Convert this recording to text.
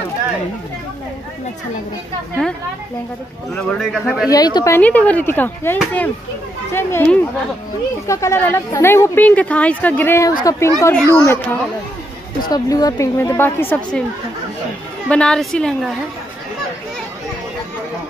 कितना अच्छा लग रहा है लहंगा। यही तो पहनी थी वो रितिका, यही सेम सेम यही। इसका कलर अलग था। नहीं वो पिंक था, इसका ग्रे है, उसका पिंक और ब्लू में था, उसका ब्लू और पिंक में था, बाकी सब सेम था। बनारसी लहंगा है।